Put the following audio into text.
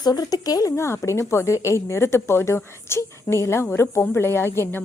சொல்றது கேளுங்க அப்படின்னு போது, ஏய் நிறுத்து போதும், சி நீ எல்லாம் ஒரு பொம்பளையா, என்ன?